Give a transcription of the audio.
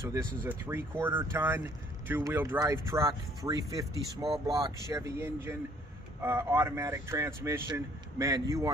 So this is a 3/4 ton, two-wheel drive truck, 350 small block Chevy engine, automatic transmission. Man, you want